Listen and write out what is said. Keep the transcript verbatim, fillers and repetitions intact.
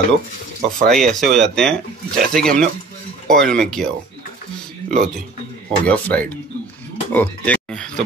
लो और फ्राई ऐसे हो जाते हैं जैसे कि हमने ऑयल में किया हो। लो जी, हो गया फ्राइड। ओह एक तो।